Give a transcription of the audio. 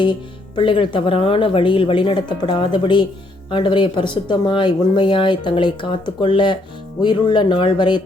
பிள்ளைகள் தவறான வழியில் வழிநடத்தப்படாதபடி ஆண்டவரே பரிசுத்தமாய் உண்மையாய் தங்களை காத்துக்கொள்ள உயிருள்ள நாள் வரை.